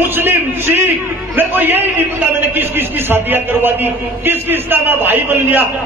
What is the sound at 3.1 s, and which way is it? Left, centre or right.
A man's voice, right.